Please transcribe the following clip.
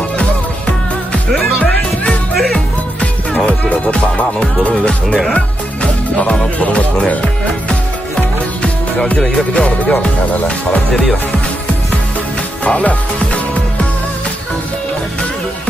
老有趣了，它长大能驮动一个成年人，长大能驮动个成年人。要进来一个，别掉了，别掉了，来来来，好了，借力了，好嘞。